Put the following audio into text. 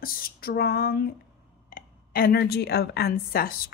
Strong energy of ancestral.